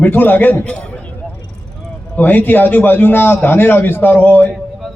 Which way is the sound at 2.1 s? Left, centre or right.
Left.